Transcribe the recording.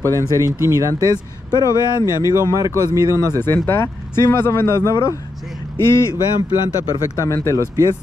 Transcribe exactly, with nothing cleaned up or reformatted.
Pueden ser intimidantes, pero vean, mi amigo Marcos mide unos sesenta. Sí, más o menos, ¿no, bro? Sí. Y vean, planta perfectamente los pies.